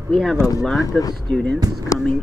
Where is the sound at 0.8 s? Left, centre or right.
Left.